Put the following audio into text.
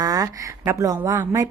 รับรองว่าไม่